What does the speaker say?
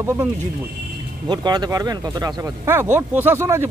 এবং জিতবই। ভোট করাতে পারবেন, কতটা আশাবাদী? হ্যাঁ, ভোট প্রশাসন আছে।